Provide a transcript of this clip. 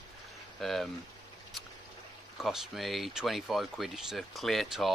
Cost me 25 quid. It's a clear top.